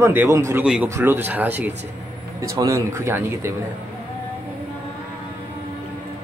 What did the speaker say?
번, 네 번 부르고 이거 불러도 잘 하시겠지. 근데 저는 그게 아니기 때문에.